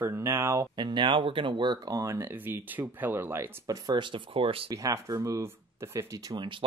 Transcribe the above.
For now. And now we're going to work on the two pillar lights. But first, of course, we have to remove the 52-inch